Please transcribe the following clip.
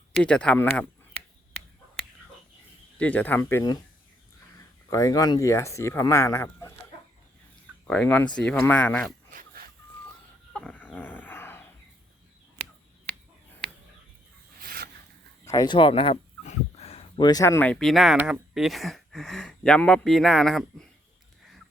ที่จะทำนะครับ ที่จะทำเป็น ก๋อยง่อนเหยียสีพม่านะครับ ก๋อยง่อนสีพม่านะครับ ใครชอบนะครับ เวอร์ชั่นใหม่ปีหน้านะครับ ปี ย้ำว่าปีหน้านะครับ